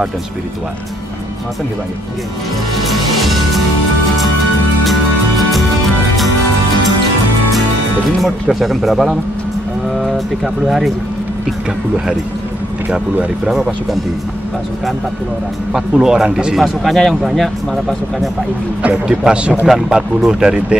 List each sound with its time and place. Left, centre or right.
2.8 s music: centre
8.2 s speech: centre
10.0 s speech: centre
15.7 s speech: centre
16.3 s a man's voice: right
16.8 s speech: centre
17.1 s speech: centre
19.0 s a man's voice: right
19.6 s speech: centre